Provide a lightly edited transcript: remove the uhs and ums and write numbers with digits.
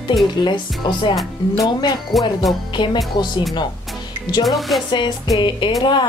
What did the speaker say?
Mentirles, o sea, no me acuerdo qué me cocinó. Yo lo que sé es que era